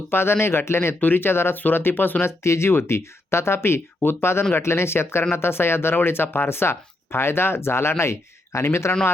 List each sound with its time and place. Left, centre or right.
0.1 s speech: left
0.9 s speech: left
2.2 s speech: left